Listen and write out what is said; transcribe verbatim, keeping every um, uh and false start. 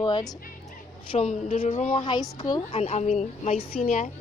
From Ndururumo High School, and I'm in my senior.